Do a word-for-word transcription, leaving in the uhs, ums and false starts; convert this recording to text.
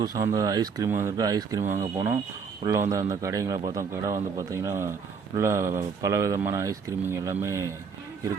புதுசாக வந்து ஐஸ்கிரீம் வந்துருக்கு. ஐஸ்கிரீம் வாங்க போனோம். உள்ளே வந்து அந்த கடைங்களை பார்த்தோம். கடை வந்து பார்த்திங்கன்னா உள்ளே பல விதமான ஐஸ்கிரீமுங்க எல்லாமே இருக்குது.